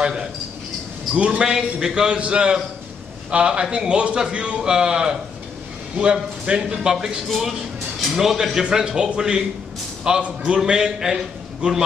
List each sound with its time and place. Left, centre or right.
0.0 s a man's voice: centre
1.1 s a man's voice: right
6.4 s a man's voice: centre
7.2 s a man's voice: centre; by 11.8 s right